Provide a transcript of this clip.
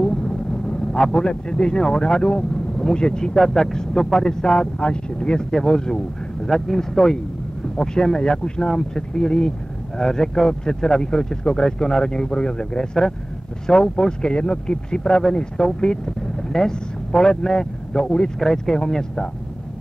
A podle předběžného odhadu může čítat tak 150 až 200 vozů. Zatím stojí. Ovšem, jak už nám před chvílí řekl předseda Východočeského krajského národního výboru Josef Gresser, jsou polské jednotky připraveny vstoupit dnes v poledne do ulic krajského města.